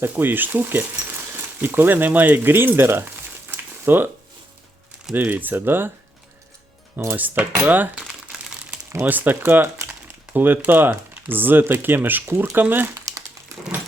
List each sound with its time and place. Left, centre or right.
0.0 s speech: right
5.1 s speech: right
7.2 s speech: right
9.0 s speech: right
12.9 s crumpling: right